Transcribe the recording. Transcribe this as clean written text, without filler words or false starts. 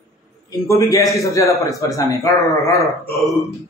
इनको भी गैस की सबसे ज्यादा परेशानी है।